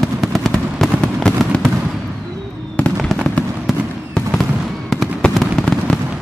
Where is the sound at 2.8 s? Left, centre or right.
Centre.